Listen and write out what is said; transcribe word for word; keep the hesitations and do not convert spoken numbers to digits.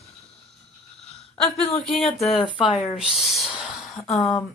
I've been looking at the fires. Um,